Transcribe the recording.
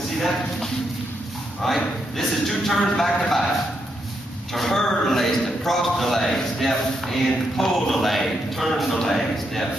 See that? All right. This is two turns back to back. Turn her delay, step, cross delay, step, and pull delay, turn delay, step.